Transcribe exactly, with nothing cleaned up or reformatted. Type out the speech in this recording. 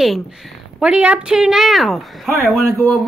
What are you up to now? Hi, I want to go over.